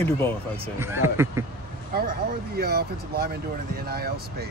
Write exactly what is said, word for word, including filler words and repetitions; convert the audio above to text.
Can do both, I'd say. Yeah. Got it. How are, how are the uh, offensive linemen doing in the N I L space?